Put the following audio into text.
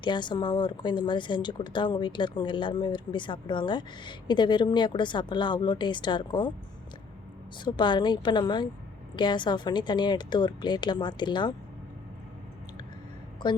வித்தியாசமாகவும் இருக்கும். இந்த மாதிரி செஞ்சு கொடுத்தா அவங்க வீட்டில் இருக்கவங்க எல்லாருமே விரும்பி சாப்பிடுவாங்க. இதை வெறுமனையாக கூட சாப்பிட்லாம், அவ்வளோ டேஸ்ட்டாக இருக்கும். ஸோ பாருங்கள், இப்போ நம்ம கேஸ் ஆஃப் பண்ணி தனியாக எடுத்து ஒரு பிளேட்டில் மாற்றிடலாம்.